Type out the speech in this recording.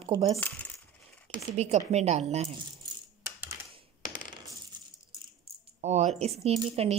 आपको बस किसी भी कप में डालना है। और इसकी भी कंडीशन।